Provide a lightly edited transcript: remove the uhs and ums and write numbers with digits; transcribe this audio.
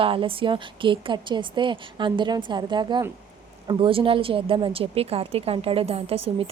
ఆలస్యం, cake cut చేస్తే అందరం సరదాగా భోజనాలు చేద్దామని చెప్పి కార్తీక్ అంటాడు. దాంతో సుమిత్ర.